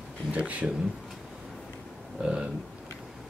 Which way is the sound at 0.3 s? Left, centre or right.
Right.